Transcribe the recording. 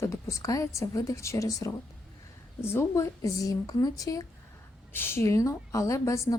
Допускається видих через рот. Зуби зімкнуті щільно, але без.